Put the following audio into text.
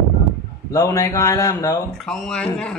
Lâu nay có ai làm đâu? Không ai làm.